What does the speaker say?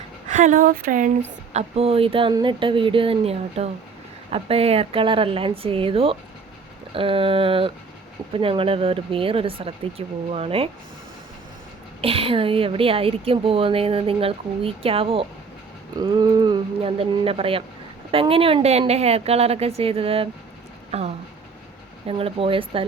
Hello friends, അപ്പോൾ ഇത് അന്നിട്ട video തന്നെയാണ് കേട്ടോ. അപ്പോൾ ഹെയർ കളറെല്ലാം ചെയ്തു. ഇപ്പം ഞങ്ങൾ വേറൊരു സ്ഥലത്തേക്ക് പോവുകയാണേ. എവിടെയായിരിക്കും പോകുന്നതെന്ന് നിങ്ങൾക്ക് ഊഹിക്കാവോ? ഞാൻ തന്നെ പറയാം. അപ്പം എങ്ങനെയുണ്ട് എന്റെ ഹെയർ കളറൊക്കെ ചെയ്തത്? ആ, ഞങ്ങൾ പോയ സ്ഥലം.